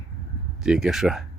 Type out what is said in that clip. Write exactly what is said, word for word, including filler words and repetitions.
Тільки що.